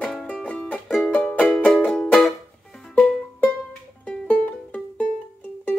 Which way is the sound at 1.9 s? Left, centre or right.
Centre.